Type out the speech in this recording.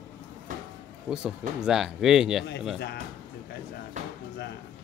Ôi dồi, gốc già ghê nhỉ. Con này thì già, từ cái già, nó già.